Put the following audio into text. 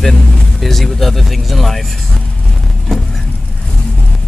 Been busy with other things in life.